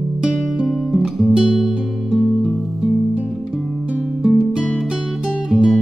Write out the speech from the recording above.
(no speech)